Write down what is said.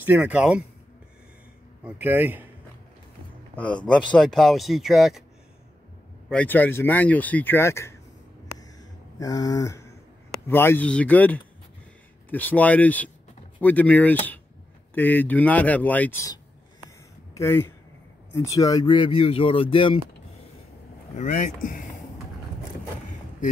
Steering column. Okay. Left side power C-track. Right side is a manual C-track. Visors are good. The sliders with the mirrors. They do not have lights. Okay. Inside rear view is auto dim. All right.